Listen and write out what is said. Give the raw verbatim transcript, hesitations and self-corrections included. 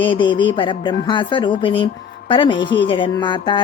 దేవి పరబ్రహ్మ స్వరూపిణి పరమేశి జగన్మాత.